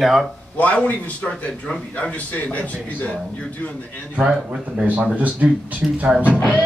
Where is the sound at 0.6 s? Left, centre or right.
Left.